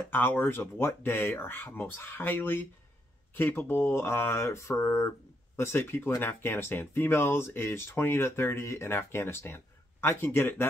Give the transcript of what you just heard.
Hours of what day are most highly capable for, let's say, people in Afghanistan, females age 20 to 30 in Afghanistan. I can get it.